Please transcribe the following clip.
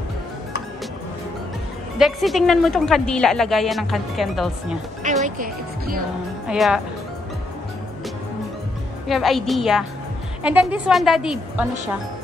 Dexy, tingnan mo itong kandila, lagayan ng candles niya. I like it. It's cute. Yeah. You have idea. And then this one, Daddy, ano siya?